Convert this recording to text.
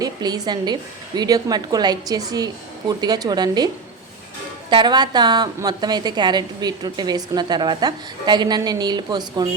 Please అండి, వీడియోకి మటుకు లైక్ చేసి పూర్తిగా చూడండి. తర్వాత మొత్తం అయితే క్యారెట్ బీట్రూట్ వేసుకున్న తర్వాత తగినన్ని నీళ్ళు పోసుకోండి.